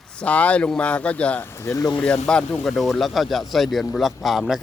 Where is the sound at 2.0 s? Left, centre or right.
Centre.